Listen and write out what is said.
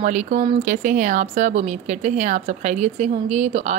वालेकुम, कैसे हैं आप सब? उम्मीद करते हैं आप सब खैरियत से होंगे। तो आज।